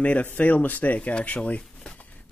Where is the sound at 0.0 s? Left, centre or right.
Left.